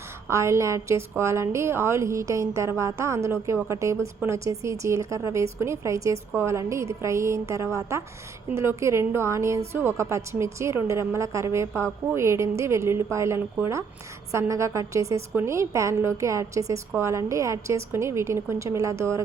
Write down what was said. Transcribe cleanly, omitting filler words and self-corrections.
ఆయిల్ని యాడ్ చేసుకోవాలండి. Oil heat అయిన తర్వాత అందులోకి 1 టేబుల్ స్పూన్ వచ్చేసి జీలకర్ర వేసుకుని ఫ్రై చేసుకోవాలండి. ఇది ఫ్రై అయిన తర్వాత ఇందులోకి 2 ఆనియన్స్, ఒక పచ్చిమిర్చి, 2 రెమ్మల కరివేపాకు, 7-8 వెల్లుల్లిపాయలను కూడా సన్నగా కట్ చేసేసుకుని ప్యాన్లోకి యాడ్ చేసేసుకోవాలండి. యాడ్ చేసుకుని వీటిని కొంచెం ఇలా దోరగా.